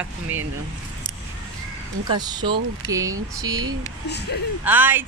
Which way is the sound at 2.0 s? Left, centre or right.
Centre.